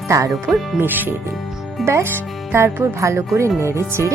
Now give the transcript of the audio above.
তার উপর মিশিয়ে দিন। ব্যাস, তারপর ভালো করে নেড়ে চেড়ে।